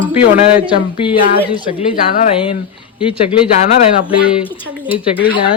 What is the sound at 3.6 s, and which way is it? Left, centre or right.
A woman's voice, centre.